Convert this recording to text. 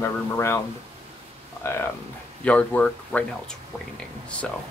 My room around and yard work. Right now it's raining, so.